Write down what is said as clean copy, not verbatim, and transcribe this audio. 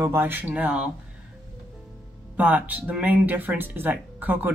By Chanel, but the main difference is that Coco